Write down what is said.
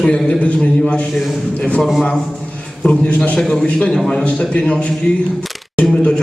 Jak gdyby zmieniła się forma również naszego myślenia. Mając te pieniążki, wchodzimy do